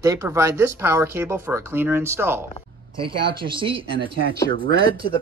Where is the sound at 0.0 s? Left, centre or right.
Centre.